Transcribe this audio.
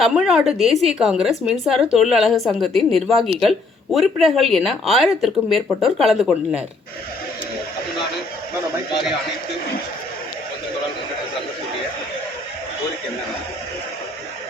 தமிழ்நாடு தேசிய காங்கிரஸ் மின்சார தொழிலாளர்கள் சங்கத்தின் நிர்வாகிகள், உறுப்பினர்கள் என 1000த்திற்கும் மேற்பட்டோர் கலந்து கொண்டனர். தமிழ்நாடு மின்வாரிய அனைத்து கொத்து தொழிலாளர் முன்னேற்ற சங்கத்துடைய கோரிக்கை என்னன்னா,